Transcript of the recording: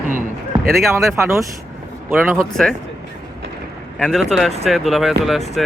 এদিকে আমাদের ফানুস ওড়ানো হচ্ছে। অ্যাঞ্জেলো চলে আসছে, দুলাভাইয়া চলে আসছে।